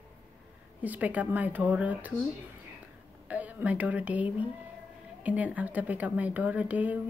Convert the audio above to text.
He's pick up my daughter too, my daughter Dewi. And then after pick up my daughter Dewi.